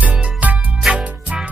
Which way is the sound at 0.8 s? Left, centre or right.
Centre.